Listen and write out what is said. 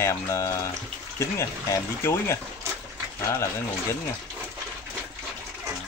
Hèm là chính nha, hèm với chuối nha. Đó là cái nguồn chính nha.